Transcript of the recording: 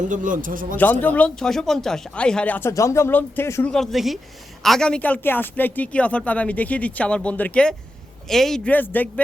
Zamzam loan 650। Zamzam loan 650। I হারে, আচ্ছা জমজম loan থেকে শুরু করতে দেখি আগামীকালকে আসলে কি কি অফার পাবে আমি দেখিয়ে দিচ্ছি আমার বোনদেরকে। এই ড্রেস দেখবে।